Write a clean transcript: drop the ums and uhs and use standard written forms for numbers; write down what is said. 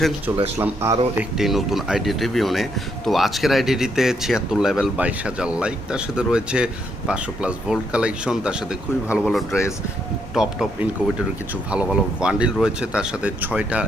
চলে আসলাম আরও একটি নতুন আইডি রিভিউ নিয়ে। তো আজকের আইডিটিতে 76 level, 22,000 like, তার সাথে রয়েছে 500 plus volt collection, তার সাথে খুবই ভালো ভালো dress, top top ইনকিউবেটরের কিছু ভালো ভালো বান্ডিল রয়েছে, তার সাথে 6টা।